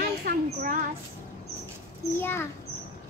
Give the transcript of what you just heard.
Some grass. Yeah.